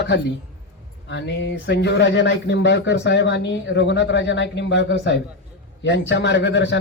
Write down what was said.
खाली आणि संजीवराजे नाईक निंबाळकर साहेब आणि रघुनाथ राजे नाईक निंबाळकर साहेब यांच्या मार्गदर्शना.